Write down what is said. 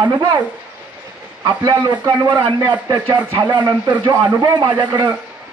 अनुभव आपल्या लोकांवर अन्याय अत्याचार झाल्यानंतर जो अनुभव माझ्याकडं.